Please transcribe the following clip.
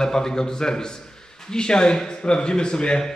Pawlik Autoserwis. Dzisiaj sprawdzimy sobie